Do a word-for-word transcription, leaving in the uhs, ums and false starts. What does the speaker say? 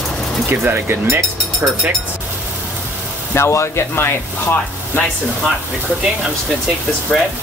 And give that a good mix. Perfect. Now while I get my pot nice and hot for the cooking, I'm just gonna take this bread.